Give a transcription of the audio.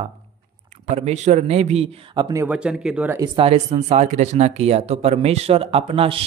परमेश्वर ने भी अपने वचन के द्वारा इस सारे संसार की रचना किया। तो परमेश्वर अपना